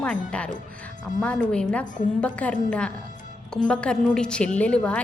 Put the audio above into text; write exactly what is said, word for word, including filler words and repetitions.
అంటారు. అమ్మ, నువ్వేమైనా కుంభకర్ణ కుంభకర్ణుడి చెల్లెలువా?